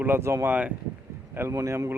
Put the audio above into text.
জমায়, অ্যালুমিনিয়ামগুলো।